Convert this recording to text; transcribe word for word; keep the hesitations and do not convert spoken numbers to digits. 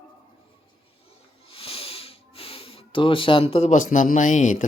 तो शांतच बसणार नाही.